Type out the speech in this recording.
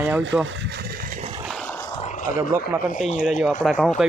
અહીંયા આવશો. આગળ બ્લોકમાં કન્ટિન્યુ રહેજો. આપણા ઘઉં કઈ.